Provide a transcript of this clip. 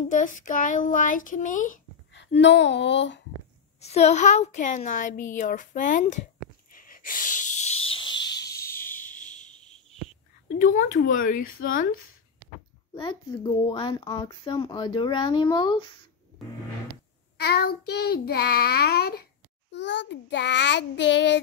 The sky like me? No. So how can I be your friend? Shh. Don't worry, sons. Let's go and ask some other animals. Okay, Dad. Look, Dad, there is